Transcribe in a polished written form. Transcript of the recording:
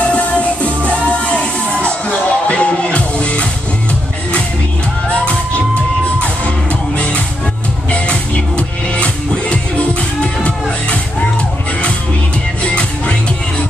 Baby, hold it and let me holler at you, baby, for a moment. And if you with it, I'm with it, we'll keep it rolling. And we'll be dancing and drinking and